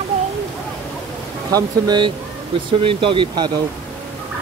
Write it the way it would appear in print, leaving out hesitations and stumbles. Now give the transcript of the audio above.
Come to me. We're swimming doggy paddle.